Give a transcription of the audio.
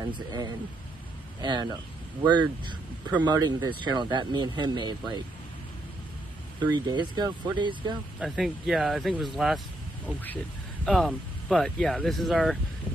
In, and we're promoting this channel that me and him made like 3 days ago, 4 days ago. I think it was last, oh shit. But yeah, this is our